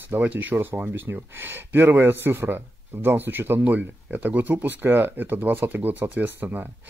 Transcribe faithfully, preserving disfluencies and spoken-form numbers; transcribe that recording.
Давайте еще раз вам объясню. Первая цифра, в данном случае это ноль, это год выпуска, это двадцатый год соответственно.